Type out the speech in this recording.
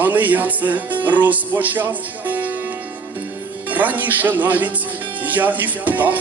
Не я це розпочав. Раніше навіть я і в птах.